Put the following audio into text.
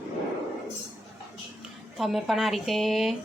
તમે પણ આ રીતે.